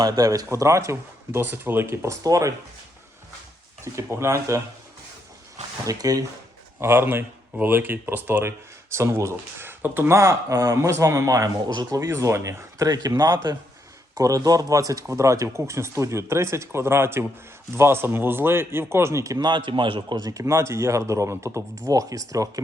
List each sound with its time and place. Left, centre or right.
0.0 s speech: right
2.2 s speech: right
3.9 s speech: right
5.8 s speech: right
6.7 s speech: right
9.0 s speech: right
10.2 s speech: right
12.9 s speech: right
19.4 s a man's voice: right
20.2 s speech: right